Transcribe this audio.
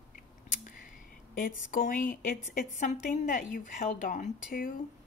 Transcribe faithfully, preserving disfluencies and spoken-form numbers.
It's going, it's, it's something that you've held on to.